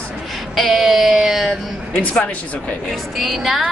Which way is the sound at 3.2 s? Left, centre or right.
Centre.